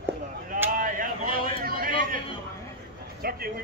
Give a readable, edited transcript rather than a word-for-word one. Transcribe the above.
Good eye, yeah, boy. Chucky, we.